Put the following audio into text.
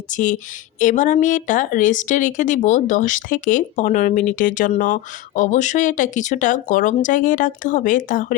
এবার আমি এটা রেস্টে রেখে দিব 10 থেকে 15 মিনিটের জন্য। অবশ্যই এটা কিছুটা গরম জায়গায় রাখতে হবে, তাহলে।